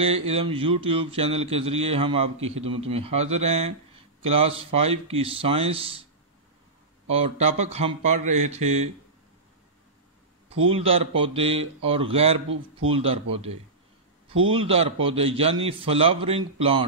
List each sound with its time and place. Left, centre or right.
0.0 s mantra: centre
7.1 s mantra: centre
10.7 s mantra: centre